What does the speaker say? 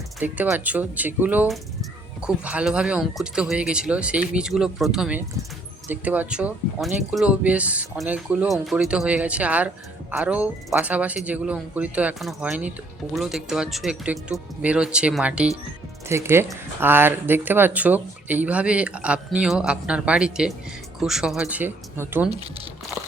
দেখতে পাচ্ছ যেগুলো খুব ভালোভাবে অঙ্কুরিত হয়ে গেছিলো সেই বীজগুলো প্রথমে দেখতে পাচ্ছ অনেকগুলো, বেশ অনেকগুলো অঙ্কুরিত হয়ে গেছে। আর আরও পাশাপাশি যেগুলো অঙ্কুরিত এখনও হয়নি ওগুলো দেখতে পাচ্ছ একটু একটু বেরোচ্ছে মাটি থেকে। আর দেখতে পাচ্ছ এইভাবে আপনিও আপনার বাড়িতে খুব সহজে নতুন।